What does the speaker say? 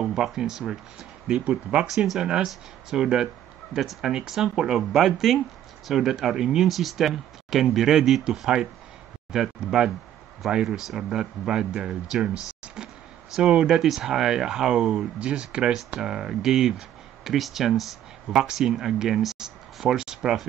vaccines work. They put vaccines on us so that that's an example of bad thing, so that our immune system can be ready to fight that bad virus or that bad germs. So that is how Jesus Christ gave Christians vaccine against false prophets.